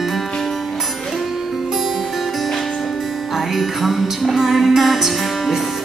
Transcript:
I come to my mat with